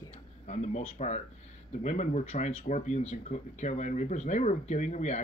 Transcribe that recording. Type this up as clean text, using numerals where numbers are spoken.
On the most part, the women were trying scorpions and Carolina Reapers, and they were getting a reaction.